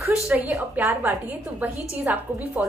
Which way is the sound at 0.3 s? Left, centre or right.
Centre.